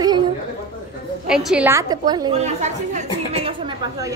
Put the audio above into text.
Enchilate, pues, le digo. Con la sal sí medio se me pasó ya.